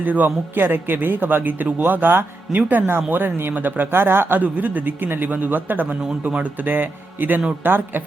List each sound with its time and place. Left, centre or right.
0.0 s a man's voice: right
4.4 s a man's voice: right
6.7 s a man's voice: right